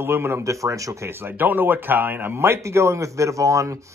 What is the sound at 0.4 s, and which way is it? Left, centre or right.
Speech, right.